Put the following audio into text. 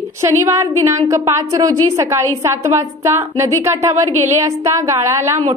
शनिवार दिनांक 5 रोजी सकाळी 7 वाजता नदीकाठावर गेले असता गाळाला.